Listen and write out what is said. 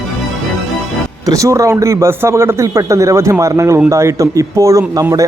തൃശ്ശൂർ റൗണ്ടിൽ ബസ് അപകടത്തിൽപ്പെട്ട നിരവധി മരണങ്ങൾ ഉണ്ടായിട്ടും ഇപ്പോഴും നമ്മുടെ